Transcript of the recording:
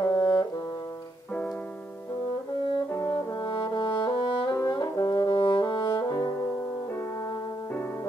(no speech)